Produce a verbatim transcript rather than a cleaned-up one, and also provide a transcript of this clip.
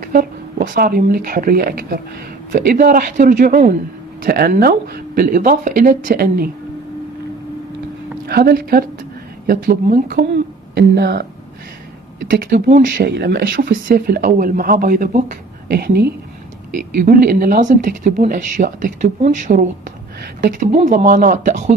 أكثر وصار يملك حرية أكثر. فإذا راح ترجعون تأنوا، بالإضافة إلى التأني. هذا الكرت يطلب منكم أن تكتبون شيء. لما أشوف السيف الأول مع by the book هني يقول لي إن لازم تكتبون أشياء، تكتبون شروط، تكتبون ضمانات تأخذ.